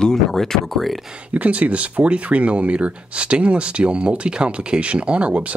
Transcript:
Lune Retrograde. You can see this 43mm stainless steel multi-complication on our website.